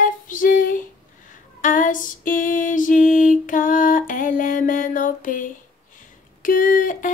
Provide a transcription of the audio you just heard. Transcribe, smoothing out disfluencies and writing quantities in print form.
F G H I J K L M N O P Q.